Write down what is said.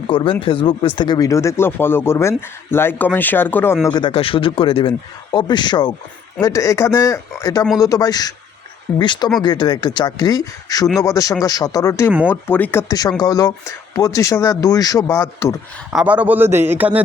করবেন। Facebook page থেকে video দেখলেও ফলো করবেন, like, comment, share করে অন্যকে দেখার সুযোগ করে দেবেন। অফিস সহায়ক, এটা এখানে এটা মূলত ভাই 20তম গ্রেডের একটা চাকরি। শূন্য পদের সংখ্যা 17টি, মোট পরীক্ষার্থীর সংখ্যা হলো 25,272। আবারও বলে দেই, এখানে।